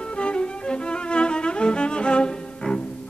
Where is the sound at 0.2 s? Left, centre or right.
Left.